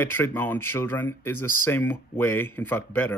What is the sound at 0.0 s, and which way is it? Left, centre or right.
Speech, centre.